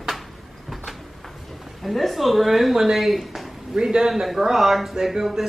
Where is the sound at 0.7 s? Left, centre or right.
Centre.